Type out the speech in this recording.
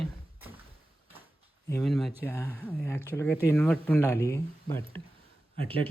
ఏమైనా మధ్య యాక్చువల్గా అయితే ఇన్వర్ట్ ఉండాలి, బట్ అట్లే.